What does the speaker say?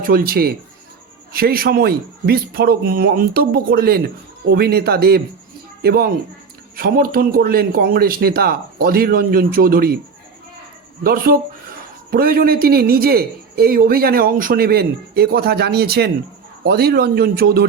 চলছে। সেই সময় বিস্ফোরক মন্তব্য করলেন অভিনেতা দেব এবং সমর্থন করলেন কংগ্রেস নেতা অধীর রঞ্জন চৌধুরী। দর্শক, প্রয়োজনে তিনি নিজে এই অভিযানে অংশ নেবেন, কথা জানিয়েছেন অধীর রঞ্জন চৌধুরী।